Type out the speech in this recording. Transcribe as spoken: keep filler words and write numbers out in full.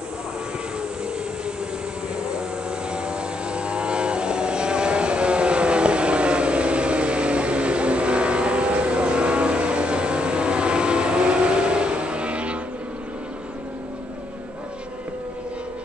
(no speech)